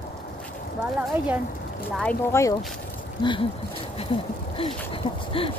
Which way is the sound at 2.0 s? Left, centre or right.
Centre.